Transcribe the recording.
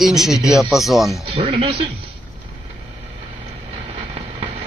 Інший діапазон. We're gonna miss him.